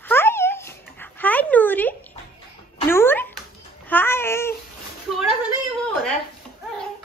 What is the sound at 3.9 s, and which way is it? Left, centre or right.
Babbling, centre.